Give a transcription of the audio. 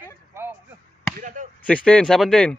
16, 17.